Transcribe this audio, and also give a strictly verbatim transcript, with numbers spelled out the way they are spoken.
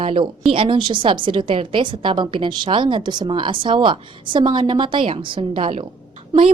Ni-anunsyo sab si Duterte sa tabang pinansyal ngadto sa mga asawa sa mga namatayang sundalo.